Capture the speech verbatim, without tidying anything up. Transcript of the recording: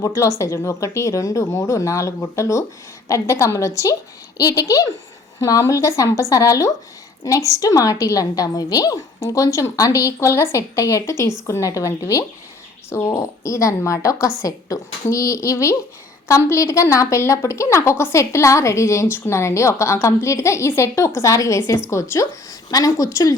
బుట్టలు వస్తాయి చూడండి, ఒకటి రెండు మూడు నాలుగు బుట్టలు పెద్ద కమ్మలు వచ్చి వీటికి మామూలుగా శంపసరాలు, నెక్స్ట్ మాటీలు అంటాము. ఇవి కొంచెం అంటే ఈక్వల్గా సెట్ అయ్యేట్టు తీసుకున్నటువంటివి. సో ఇదన్నమాట ఒక సెట్టు. ఈ ఇవి కంప్లీట్గా నా పెళ్ళప్పటికి నాకు ఒక సెట్లా రెడీ చేయించుకున్నానండి. ఒక కంప్లీట్గా ఈ సెట్ ఒకసారి వేసేసుకోవచ్చు మనం కుచ్చులు.